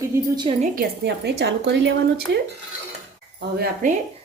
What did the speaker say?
દીધું છે અને ગેસને આપણે ચાલુ કરી લેવાનું છે. હવે આપણે